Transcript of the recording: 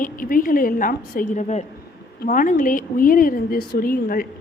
இவைகளையெல்லாம் செய்கிறவர். வானங்களே, உயர இருந்து சொரியுங்கள்.